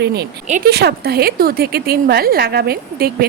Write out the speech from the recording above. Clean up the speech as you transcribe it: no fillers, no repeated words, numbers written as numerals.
নিন। এটি সপ্তাহে 2 থেকে 3 বার লাগাবেন, দেখবেন।